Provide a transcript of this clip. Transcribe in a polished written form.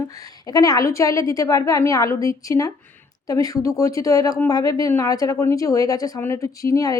এখানে আলু চাইলে দিতে পারবে, আমি আলু দিচ্ছি না, তো আমি শুধু করছি। তো এরকমভাবে নাড়াচাড়া করে নিচ্ছি, হয়ে গেছে। সামান্য একটু চিনি আর।